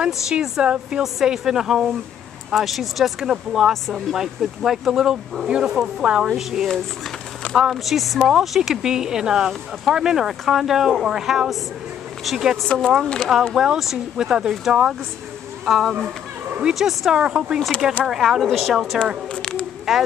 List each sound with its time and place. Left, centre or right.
0.0 s a woman's voice: centre
17.6 s speech: centre
18.0 s speech: centre
19.3 s a sound: centre
19.9 s speech: centre